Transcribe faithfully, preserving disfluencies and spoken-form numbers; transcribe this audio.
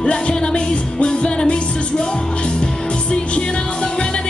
Like enemies when venom is raw, seeking out the remedy.